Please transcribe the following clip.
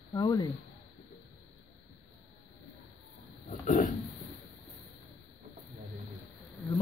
ولې؟